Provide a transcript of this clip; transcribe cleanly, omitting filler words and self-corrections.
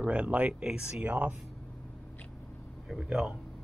Red light, AC off. Here we go.